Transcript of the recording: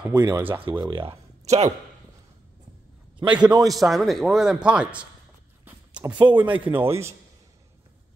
We know exactly where we are. So, make a noise time, innit? You want to hear them pipes? Before we make a noise,